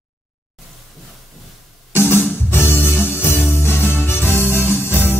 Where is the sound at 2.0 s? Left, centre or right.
Left.